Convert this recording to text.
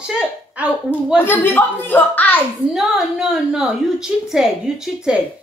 You be opening your eyes. No. You cheated. You cheated.